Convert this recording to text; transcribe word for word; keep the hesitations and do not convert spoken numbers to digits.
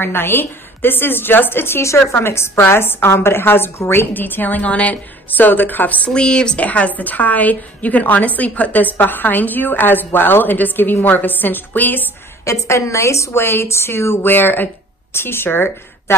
Night. This is just a t-shirt from Express, um, but it has great detailing on it. So the cuff sleeves, it has the tie. You can honestly put this behind you as well and just give you more of a cinched waist. It's a nice way to wear a t-shirt that